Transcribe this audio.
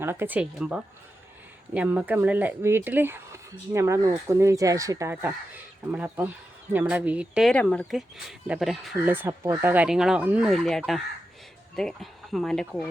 കാര്യങ്ങളൊക്കെ ചെയ്യുമ്പോൾ നമുക്ക് നമ്മളെ വീട്ടിൽ നമ്മളെ നോക്കുമെന്ന് വിചാരിച്ചിട്ടാട്ടോ. നമ്മളപ്പം നമ്മളെ വീട്ടുകാർ നമ്മൾക്ക് എന്താ പറയുക, ഫുള്ള് സപ്പോർട്ടോ കാര്യങ്ങളോ ഒന്നുമില്ല കേട്ടോ. ഇത് ഉമ്മാന്റെ.